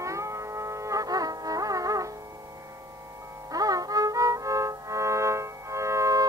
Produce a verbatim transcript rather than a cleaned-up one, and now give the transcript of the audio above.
(no speech)